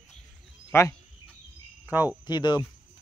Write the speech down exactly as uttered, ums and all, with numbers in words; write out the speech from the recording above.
ไป เข้าที่เดิม